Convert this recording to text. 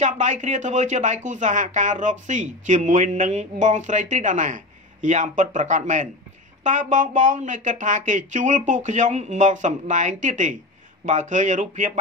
ចាប់ដៃគ្នាធ្វើជាដៃគូសហការរកស៊ីជាមួយនឹងបងស្រីទ្រីដាណាយ៉ាងពិតប្រាកដមែន។ តើបងបងនៅគិតថាគេជួលពួកខ្ញុំមកសម្ដែងទៀតទេ? បើឃើញរូបភាព